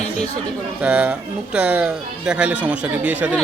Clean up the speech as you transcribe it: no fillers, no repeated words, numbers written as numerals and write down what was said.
বিয়ে শাদী করব। তা মুখটা দেখাইলে সমস্যা কি? বিয়ে শাদীর?